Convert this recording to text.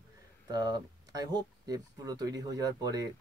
তা I hope যে পুরো তৈরি হয়ে যাওয়ার পরে।